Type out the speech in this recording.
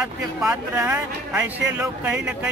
के पात्र हैं। ऐसे लोग कहीं न कहीं।